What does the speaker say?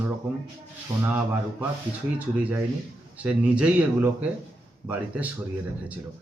রকম সোনা বা রূপা কিছুই চুরি যায়নি, সে নিজেই এগুলোকে বাড়িতে সরিয়ে রেখেছিল।